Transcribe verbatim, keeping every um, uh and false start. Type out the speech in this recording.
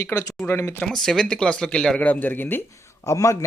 ఇక్కడ చూడండి మిత్రమా, సెవెంత్ క్లాస్లోకి వెళ్ళి అడగడం జరిగింది. అమ్మ.